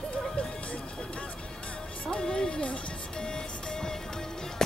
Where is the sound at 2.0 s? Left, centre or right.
Left.